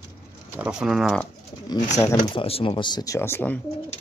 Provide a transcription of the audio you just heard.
تعرفوا ان أنا من ساعة ما فقسوا ما بصيتش أصلا.